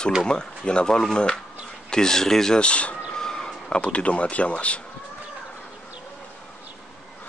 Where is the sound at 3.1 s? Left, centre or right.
Centre.